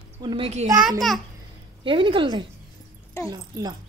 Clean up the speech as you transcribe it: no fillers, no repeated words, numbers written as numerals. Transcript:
उनमें की ये निकलेंगे, ये भी निकल रहे। ला ला।